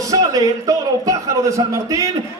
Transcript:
Sale el toro Pájaro de San Martín.